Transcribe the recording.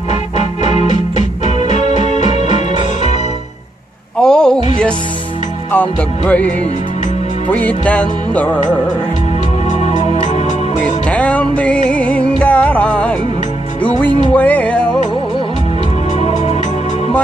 Oh yes, I'm the great pretender, pretending that I'm doing well.